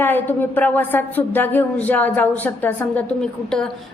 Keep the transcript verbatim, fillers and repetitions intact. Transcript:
आहे, तुम्ही प्रवासात सुद्धा घेऊन जा जाऊ शकता. समजा तुम्ही कुठं.